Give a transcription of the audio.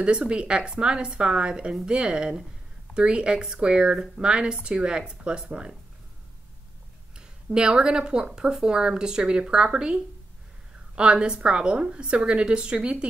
This would be x minus 5 and then 3x squared minus 2x plus 1. Now we're going to perform distributive property on this problem. So we're going to distribute the